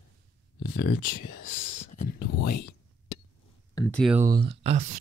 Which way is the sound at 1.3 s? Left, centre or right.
Left.